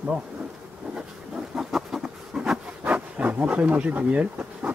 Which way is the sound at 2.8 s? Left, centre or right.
Right.